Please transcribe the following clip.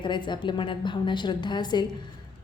करायचं, आपल्या मनात भावना श्रद्धा असेल.